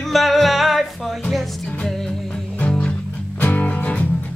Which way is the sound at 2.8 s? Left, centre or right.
Left.